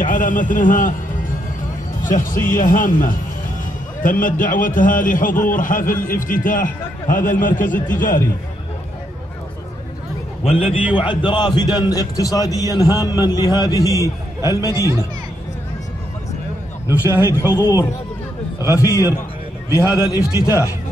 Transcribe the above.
على متنها شخصية هامة تمت دعوتها لحضور حفل افتتاح هذا المركز التجاري، والذي يعد رافدا اقتصاديا هاما لهذه المدينة. نشاهد حضور غفير لهذا الافتتاح.